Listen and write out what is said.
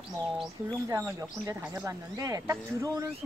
뭐 귤농장을 몇 군데 다녀봤는데 딱 들어오는